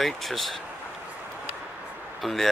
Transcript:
Features on the